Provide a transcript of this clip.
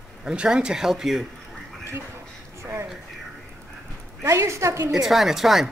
I'm trying to help you. Keep trying. Now you're stuck in here. It's fine, it's fine.